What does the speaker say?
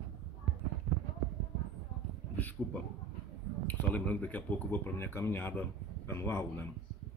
Desculpa, só lembrando que daqui a pouco eu vou para minha caminhada anual, né?